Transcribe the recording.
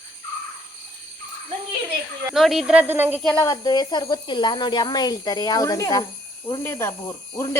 ನೋಡಿ, ಇದ್ರದ್ದು ನಂಗೆ ಕೆಲವದ್ದು ಹೆಸರು ಗೊತ್ತಿಲ್ಲ. ನೋಡಿ, ಅಮ್ಮ ಹೇಳ್ತಾರೆ ಯಾವ್ದಂತ. ಉರುಂಡೆದ ಬೋರ್ ಉರುಂಡೆ.